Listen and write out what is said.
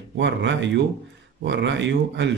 والرأي.